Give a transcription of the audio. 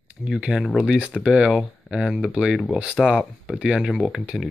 You can release the bail and the blade will stop, but the engine will continue.